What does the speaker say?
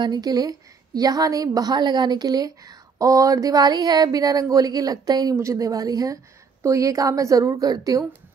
लगाने के लिए, यहाँ नहीं बाहर लगाने के लिए। और दिवाली है, बिना रंगोली के लगता ही नहीं मुझे दिवाली है, तो ये काम मैं ज़रूर करती हूँ।